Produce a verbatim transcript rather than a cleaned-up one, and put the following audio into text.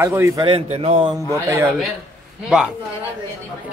Algo diferente, no un botella. Va.